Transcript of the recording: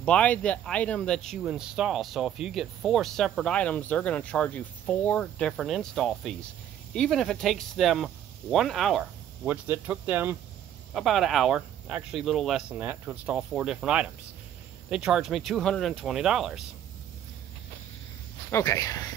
By the item that you install. So if you get 4 separate items, they're going to charge you 4 different install fees. Even if it takes them 1 hour, which that took them about an hour, actually a little less than that, to install 4 different items. They charged me $220. Okay.